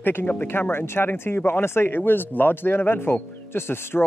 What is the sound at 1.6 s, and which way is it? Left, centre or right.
Speech, left.